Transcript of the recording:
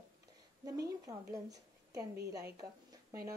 The main problems can be like minor.